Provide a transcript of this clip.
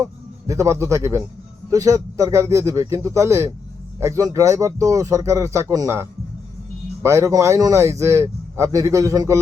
দিতে বাধ্য থাকিবেন। তো সে তার গাড়ি দিয়ে দিবে। কিন্তু তাহলে একজন ড্রাইভার তো সরকারের চাকর না, বা এরকম আইনও নাই যে আপনি রিকুইজিশন করলে।